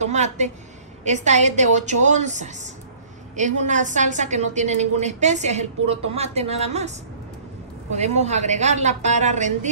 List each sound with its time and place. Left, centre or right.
0.0 s a woman's voice: centre
7.9 s a woman's voice: centre